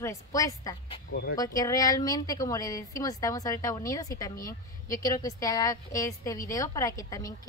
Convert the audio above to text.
Respuesta. Correcto. Porque realmente, como le decimos, estamos ahorita unidos y también yo quiero que usted haga este video para que también.